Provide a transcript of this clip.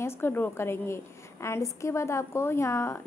इसको ड्रॉ करेंगे। एंड इसके बाद आपको यहाँ।